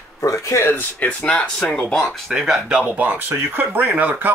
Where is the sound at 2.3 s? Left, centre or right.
Centre.